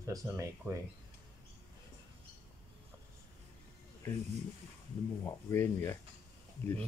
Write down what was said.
这是玫瑰。你冇畫 vein 嘅。